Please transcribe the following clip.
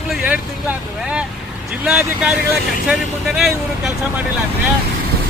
2 ತಿಂಗಳಾದ್ರೂ ಜಿಲ್ಲಾಧಿಕಾರಿಗಳ ಕಚೇರಿ ಮುಂದೆನೇ ಇವರು ಕೆಲಸ ಮಾಡಿಲ್ಲ ಅಂದ್ರೆ.